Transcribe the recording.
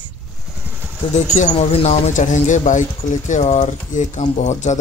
तो देखिए हम अभी नाव में चढ़ेंगे बाइक को लेके, और ये काम बहुत ज़्यादा।